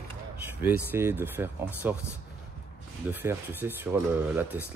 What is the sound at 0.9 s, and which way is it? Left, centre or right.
Speech, centre.